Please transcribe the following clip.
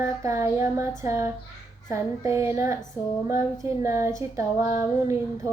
Janakāyamajjhā, santena somavidhinā jitavā munindo,